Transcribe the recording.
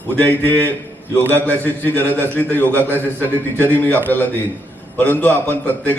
उद्या इथे योगा क्लासेसची गरज असली तर योगा क्लासेससाठी टीचरही मी आपल्याला देईन. परंतु आपण प्रत्येक.